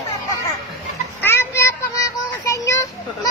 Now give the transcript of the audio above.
Kaya pinapangako ko sa inyo,